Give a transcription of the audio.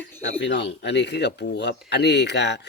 ครับพี่น้อง อันนี้คือกับปูครับ อันนี้ก็